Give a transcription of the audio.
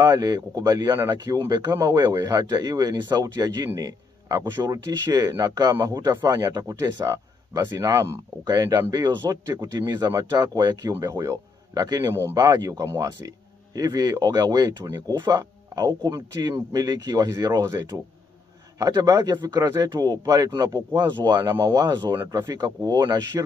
Pale kukubaliana na kiumbe kama wewe, hata iwe ni sauti ya jini, akushurutishe na kama hutafanya atakutesa, basi naam, ukaenda mbio zote kutimiza matakwa ya kiumbe huyo, lakini muumbaji ukamwasi. Hivi oga wetu ni kufa au kumtii mmiliki wa hizi roho zetu? Hata baadhi ya fikra zetu pale tunapokwazwa na mawazo na tutafika kuona shirki.